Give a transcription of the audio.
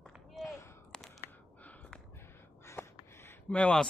Mewah.